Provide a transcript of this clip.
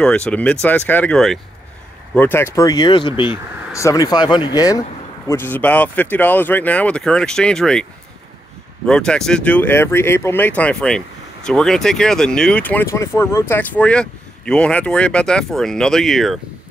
So the mid-size category, road tax per year is going to be 7,500 yen, which is about $50 right now with the current exchange rate. Road tax is due every April, May timeframe. So we're going to take care of the new 2024 road tax for you. You won't have to worry about that for another year.